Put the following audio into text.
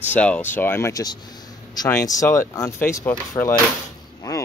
Sell. So I might just try and sell it on Facebook for like, I don't